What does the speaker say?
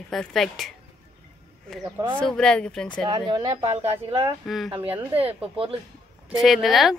Perfect. இதுக்கப்புறம் சூப்பராக இருக்குது ஃப்ரெண்ட்ஸ். காஞ்ச உடனே பால் காய்ச்சிக்கலாம். நம்ம எந்த இப்போ பொருள் சேர்ந்ததா.